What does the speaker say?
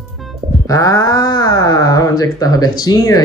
Ah, onde é que tá a Robertinha?